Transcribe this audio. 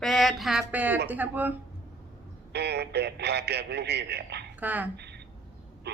858 ติค่ะปู่ เออ 858 จังซี่แหละ ค่ะ